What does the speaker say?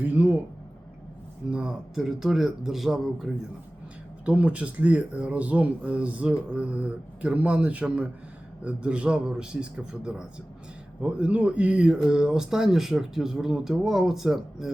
Війну на території держави Україна, в тому числі разом з керманичами держави Російська Федерація. Ну і останнє, що я хотів звернути увагу, це